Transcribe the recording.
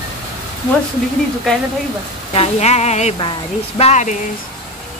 মই চুলিখিনি জোকাই নাথাকিবা। বাৰিছ বাৰিছ।